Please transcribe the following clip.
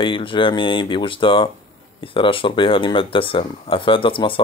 الجامعي بوجدة إثر شربها لمادة سامة. أفادت مصادر.